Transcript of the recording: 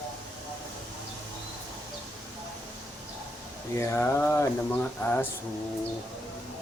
Yan, ang mga aso.